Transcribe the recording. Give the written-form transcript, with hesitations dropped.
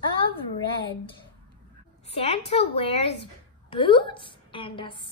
Of red. Santa wears boots and a